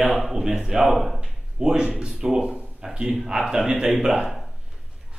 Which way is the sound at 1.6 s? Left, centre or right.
Centre.